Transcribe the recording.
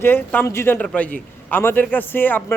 যে তামজিদ এন্টারপ্রাইজে আমাদের কাছে আপনার।